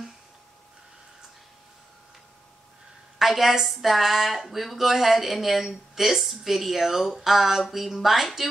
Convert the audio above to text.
I guess that we will go ahead and end this video. We might do